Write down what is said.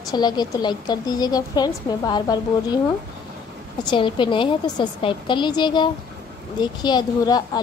अच्छा लगे तो लाइक कर दीजिएगा फ्रेंड्स, मैं बार बार बोल रही हूँ। और चैनल पे नए हैं तो सब्सक्राइब कर लीजिएगा। देखिए अधूरा।